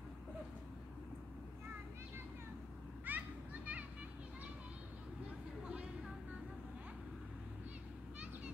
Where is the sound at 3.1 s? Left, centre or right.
Right.